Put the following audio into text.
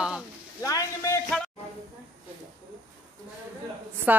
Line में खड़ा।